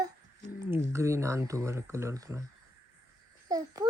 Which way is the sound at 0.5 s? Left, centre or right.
Centre.